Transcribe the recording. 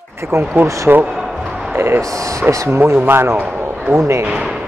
Este concurso es muy humano, une.